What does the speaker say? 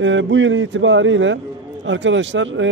Bu yıl itibariyle arkadaşlar.